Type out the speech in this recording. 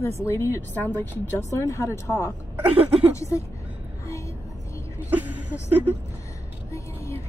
This lady sounds like she just learned how to talk. And she's like, hi, thank you for choosing this service.